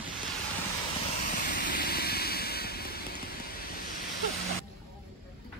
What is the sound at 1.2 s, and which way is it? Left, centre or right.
Vehicle, left.